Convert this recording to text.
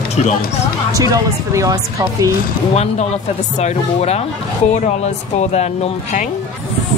$2. $2 for the iced coffee, $1 for the soda water, $4 for the num pang.